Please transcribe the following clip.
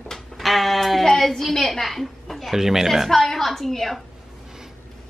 And because you made it mad. Yeah. Because you made it mad. It's probably haunting you.